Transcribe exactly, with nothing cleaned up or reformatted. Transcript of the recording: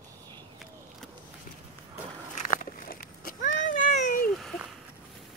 Mommy!